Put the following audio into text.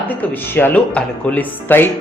ఆర్థిక విషయాలు అనుకూలిస్తాయి.